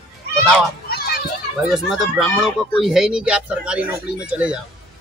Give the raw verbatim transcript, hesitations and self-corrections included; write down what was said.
बताओ आप भाई, उसमें तो ब्राह्मणों को कोई है ही नहीं कि आप सरकारी नौकरी में चले जाओ।